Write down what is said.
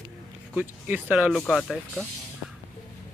कुछ इस तरह लुक आता है इसका।